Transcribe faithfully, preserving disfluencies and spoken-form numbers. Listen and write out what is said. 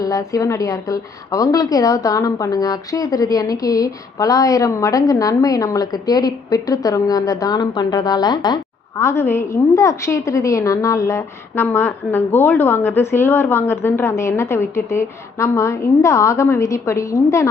சிவனடியார்கள், அவங்களுக்கு ஏதாவது தானம் பண்ணுங்கள். அக்ஷய திருதி அன்னைக்கு பல ஆயிரம் மடங்கு நன்மை நம்மளுக்கு தேடி பெற்றுத்தருங்க அந்த தானம் பண்ணுறதால. ஆகவே இந்த அக்ஷய திருதியை நன்னாளில் நம்ம இந்த கோல்டு வாங்குறது, சில்வர் வாங்குறதுன்ற அந்த எண்ணத்தை விட்டுட்டு நம்ம இந்த ஆகம விதிப்படி இந்த.